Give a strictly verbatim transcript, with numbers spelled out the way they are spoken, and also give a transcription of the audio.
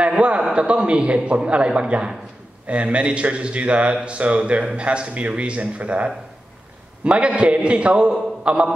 ดงว่าจะต้องมีเหตุผลอะไรบางอย่าง And many churches do that, so there has to be a reason for that. ไม้กางเขนที่เขาเอามา